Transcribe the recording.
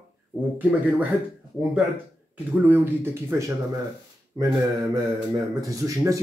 وكما قال واحد، ومن بعد كي تقول له يا ولدي انت كيفاش هذا ما تهزوش الناس.